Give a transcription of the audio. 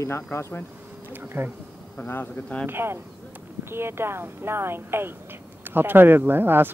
Not crosswind. Okay. So now's a good time. 10. Gear down. 9, 8. I'll try to ask.